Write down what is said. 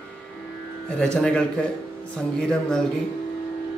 രചനകൾക്ക് സംഗീതം നൽകി.